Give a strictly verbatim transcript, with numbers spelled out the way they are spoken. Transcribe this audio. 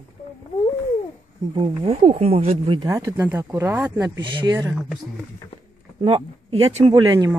Бубух, может быть, да? Тут надо аккуратно, пещера. Но я тем более не могу.